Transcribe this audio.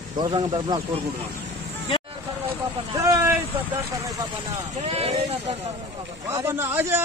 గౌడ సంఘం తరఫున కోరుకుంటున్నాను. జై సర్దార్ సర్వాయి పాపన్న. పాపన్న.